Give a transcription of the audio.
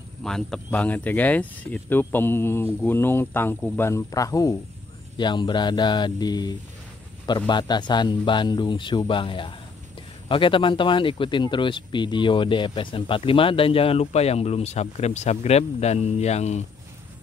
Mantep banget ya guys. Itu Gunung Tangkuban Perahu yang berada di perbatasan Bandung Subang ya. Oke teman-teman, ikutin terus video DFS 45 dan jangan lupa yang belum subscribe, subscribe, dan yang